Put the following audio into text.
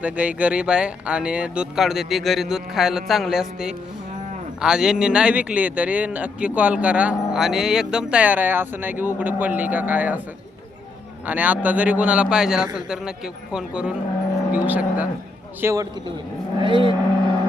तर गाई गरीब आहे आणि दूध काढू देते. घरी दूध खायला चांगले असते. आज यांनी नाही विकली तरी नक्की कॉल करा आणि एकदम तयार आहे, असं नाही की उघडी पडली का काय असं. आणि आता जरी कोणाला पाहिजे असेल तर नक्की फोन करून घेऊ शकता. शेवट किती होईल?